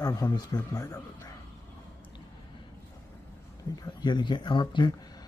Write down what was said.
अब हम इस पर अप्लाई कर देते हैं, ठीक है। ये देखिए आपने।